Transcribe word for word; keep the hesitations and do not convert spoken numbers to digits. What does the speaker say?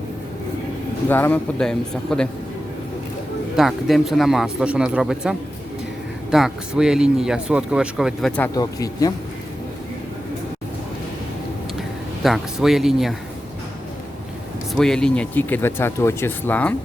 Зараз ми подивимося. Ходи. Так, дивимося на масло, що у нас робиться. Так, своя лінія солодковершкове двадцятого квітня. Так, своя лінія. Своя лінія тільки двадцятого числа.